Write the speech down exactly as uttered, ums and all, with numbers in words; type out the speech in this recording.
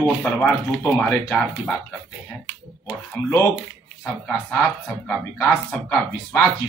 और तलवार जूतों मारे चार की बात करते हैं और हम लोग सबका साथ, सबका विकास, सबका विश्वास।